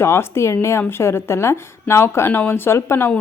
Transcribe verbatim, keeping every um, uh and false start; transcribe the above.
ಜಾಸ್ತಿ ಎಣ್ಣೆ ಅಂಶ ಇರುತ್ತಲ್ಲ, ನಾವು ಕ ನಾವು ಒಂದು ಸ್ವಲ್ಪ ನಾವು.